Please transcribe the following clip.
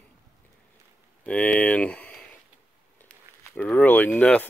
And there's really